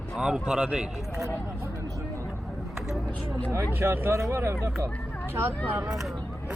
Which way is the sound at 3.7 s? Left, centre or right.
Right.